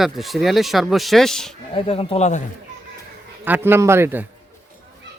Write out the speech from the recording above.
সিরিয়ালের সর্বশেষ। এই দেখেন, তোলা দেখেন। 8 নাম্বার এটা।